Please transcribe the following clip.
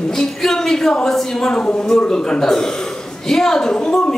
மிக மிக அவசியமா நம்ம முன்னோர்கள் கண்டார்கள். ஏன் அது ரொம்ப